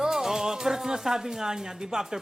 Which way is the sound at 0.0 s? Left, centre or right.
Centre.